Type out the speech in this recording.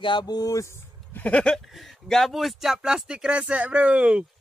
Gabus. Gabus cap plastik kresek, bro.